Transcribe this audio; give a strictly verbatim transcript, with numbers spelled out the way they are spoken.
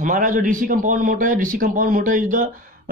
हमारा जो DC compound motor है, D C compound motor is the